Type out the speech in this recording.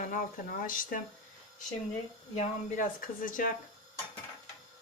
Altını açtım. Şimdi yağım biraz kızacak.